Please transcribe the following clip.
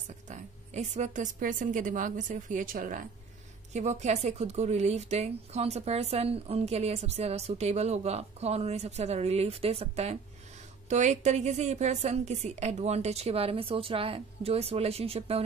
सकता है। इस वक्त इस पर्सन के दिमाग में सिर्फ ये चल रहा है कि वो कैसे खुद को रिलीफ दे, कौन सा पर्सन उनके लिए सबसे ज़्यादा सूटेबल होगा, कौन उन्हें सबसे ज़्यादा रिलीफ दे सकता है। तो एक तरीके से ये पर्सन किसी एडवांटेज के बारे में सोच रहा है जो इस रिलेशनशिप में।